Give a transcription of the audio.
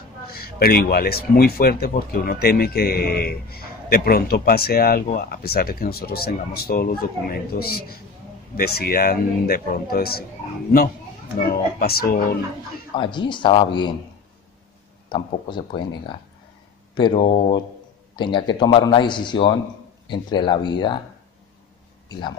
Pero igual es muy fuerte porque uno teme que de pronto pase algo, a pesar de que nosotros tengamos todos los documentos, decidan de pronto decir, no, no pasó. No. Allí estaba bien, tampoco se puede negar, pero tenía que tomar una decisión entre la vida y la muerte.